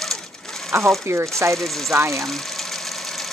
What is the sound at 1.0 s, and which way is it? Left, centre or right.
Speech, right.